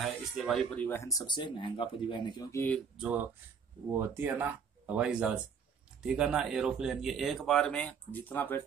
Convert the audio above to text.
है, इसलिए वायु परिवहन सबसे महंगा परिवहन है, क्योंकि जो वो होती है ना हवाई जहाज, ठीक है ना, एरोप्लेन, ये एक बार में जितना।